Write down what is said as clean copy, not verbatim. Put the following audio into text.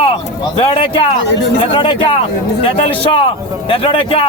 2 টাকা, 1.5 টাকা, 4300, 1.5 টাকা।